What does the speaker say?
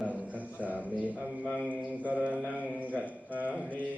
Gacchāmi. Dhammaṃ saraṇaṃ gacchāmi.